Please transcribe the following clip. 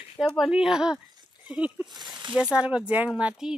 त्यो पनि बेसारको झ्याङ माथि।